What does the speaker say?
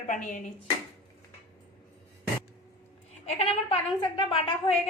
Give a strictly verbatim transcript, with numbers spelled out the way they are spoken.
বানিয়ে নিচ্ছি। এখানে আমার পালং শাকটা বাটা হয়ে।